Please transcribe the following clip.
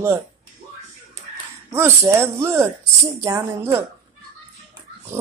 Look. Rusev, look. Sit down and look.